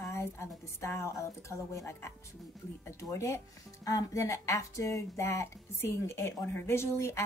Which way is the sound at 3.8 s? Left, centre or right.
Left.